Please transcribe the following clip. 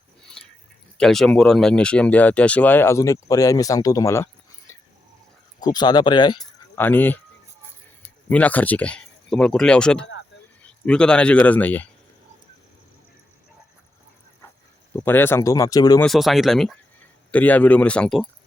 Calcium, boron, magnesium द्या. त्याशिवाय अजून एक पर्याय मी सांगतो तुम्हाला. खूप साधा पर्याय आणि विना खर्चिक आहे. तुम्हाला कुठले औषध विकत आणायची गरज नाही आहे. तो पर्याय सांगतो. मागच्या व्हिडिओमध्ये सांगितला मी, तरी या व्हिडिओमध्ये सांगतो.